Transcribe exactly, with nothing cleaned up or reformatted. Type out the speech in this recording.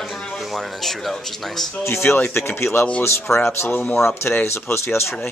And we won in a shootout, which is nice. Do you feel like the compete level was perhaps a little more up today as opposed to yesterday?